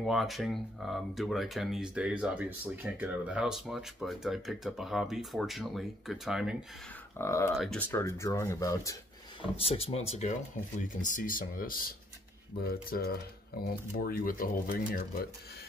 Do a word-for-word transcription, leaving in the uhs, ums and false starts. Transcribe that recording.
Watching, um, do what I can these days. Obviously can't get out of the house much, but I picked up a hobby, fortunately, good timing. Uh, I just started drawing about six months ago. Hopefully you can see some of this, but uh, I won't bore you with the whole thing here, but